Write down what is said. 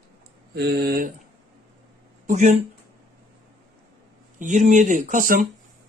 Bugün 27 Kasım.